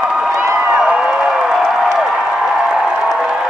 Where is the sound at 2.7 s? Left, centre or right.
Centre.